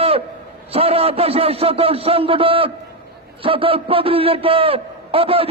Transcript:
সারা দেশের সকল সংগঠক, সকল প্রতিনিধিদেরকে অবৈধ।